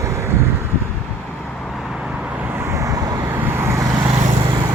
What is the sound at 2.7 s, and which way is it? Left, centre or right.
Vehicle, right.